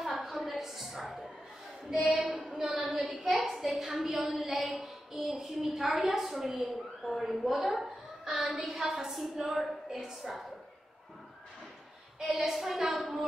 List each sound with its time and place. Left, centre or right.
0.0 s a sound: centre
2.1 s a woman's voice: right
2.9 s a woman's voice: centre
12.5 s a woman's voice: centre